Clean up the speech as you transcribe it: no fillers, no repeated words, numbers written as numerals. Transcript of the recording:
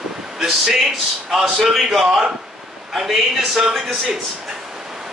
The saints are serving God and the angels serving the saints.